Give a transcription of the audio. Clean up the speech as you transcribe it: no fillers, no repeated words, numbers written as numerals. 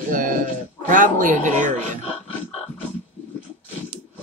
Probably a good area.